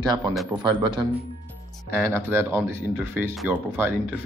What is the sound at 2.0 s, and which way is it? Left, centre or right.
Speech, centre.